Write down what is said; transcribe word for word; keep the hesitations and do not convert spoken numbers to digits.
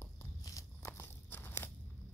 (no speech)